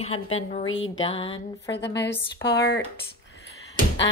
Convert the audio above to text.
Had been redone for the most part.